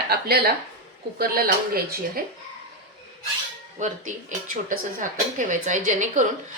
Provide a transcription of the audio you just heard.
आपल्याला कुकरला लावून घ्यायची आहे. वरती एक छोटंसं झाकण ठेवायचं आहे, जेणेकरून.